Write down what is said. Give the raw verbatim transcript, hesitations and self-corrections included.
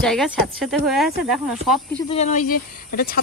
জায়গা স্যাঁতস্যাঁতে হয়ে আছে, দেখো না সব কিছু তো যেন ওই যে একটা।